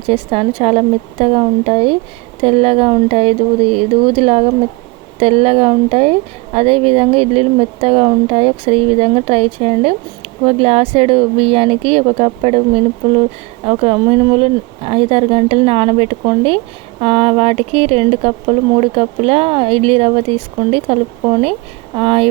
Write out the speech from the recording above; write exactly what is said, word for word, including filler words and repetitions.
చేస్తాను. చాలా మెత్తగా ఉంటాయి, తెల్లగా ఉంటాయి, దూది దూదిలాగా మె తెల్లగా ఉంటాయి. అదేవిధంగా ఇడ్లీలు మెత్తగా ఉంటాయి. ఒకసారి ఈ విధంగా ట్రై చేయండి. ఒక గ్లాసెడు బియ్యానికి ఒక కప్పెడు మినుపులు ఒక మినుములు ఐదారు గంటలు నానబెట్టుకోండి. వాటికి రెండు కప్పులు మూడు కప్పుల ఇడ్లీ రవ్వ తీసుకోండి. కలుపుకొని.